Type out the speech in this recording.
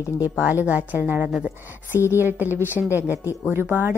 വീടിന്റെ പാലുകാച്ചൽ നടന്നത്. Serial television രംഗത്തെ ഒരുപാട്